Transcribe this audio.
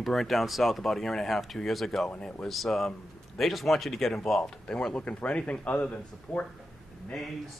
Burnt down south about a year and a half, 2 years ago, and it was, they just want you to get involved. They weren't looking for anything other than support and names.